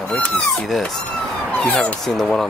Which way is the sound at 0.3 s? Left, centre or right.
Centre.